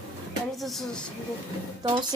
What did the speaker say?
I need to do something. Don't.